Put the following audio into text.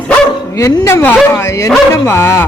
என்னம்மா என்னம்மா?